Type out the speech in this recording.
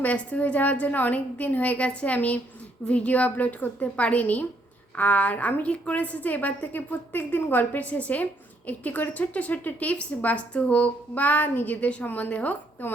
ব্যস্ত হয়ে যাওয়ার জন্য অনেক দিন হয়ে গেছে আমি ভিডিও আপলোড করতে পারিনি। আর আমি ঠিক করেছি যে এবার থেকে প্রত্যেক দিন গল্পের শেষে একটি করে ছোট্ট ছোট্ট টিপস, বাস্তু হোক বা নিজেদের সম্বন্ধে হোক, তোমাদের।